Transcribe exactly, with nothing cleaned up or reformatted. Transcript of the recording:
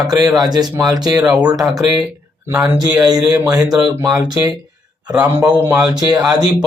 ठाकरे, राजेश मालचे, राहुल ठाकरे, नानजी ऐरे, महेंद्र मालचे, रामभाऊ मालचे आदी.